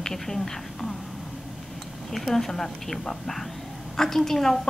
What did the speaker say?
ขี้ผึ้งค่ะ ขี้ผึ้งสำหรับผิวบอบบาง เอาจริงๆเรา